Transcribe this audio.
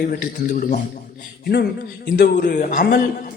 நிறைவேற்றி தந்து விடுவான். இன்னும் இந்த ஒரு அமல்.